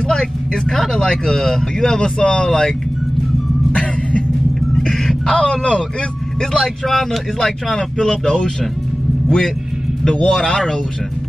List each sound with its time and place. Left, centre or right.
0.1 s speech: centre
5.2 s speech: left
6.5 s speech: centre
10.0 s speech: centre